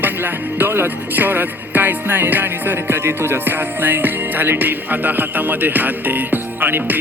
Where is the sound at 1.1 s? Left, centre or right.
Right.